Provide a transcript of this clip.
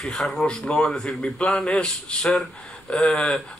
Fijarnos no en decir, mi plan es ser